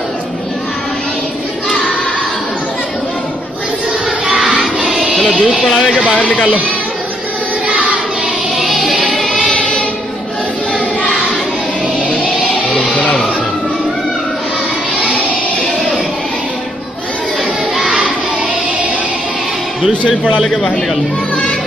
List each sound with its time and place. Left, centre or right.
4.3 s music: centre
5.3 s speech: right
6.1 s speech: left
7.6 s choir: right
8.5 s music: centre
9.0 s choir: centre
9.6 s choir: left
12.7 s music: left
17.7 s child singing: centre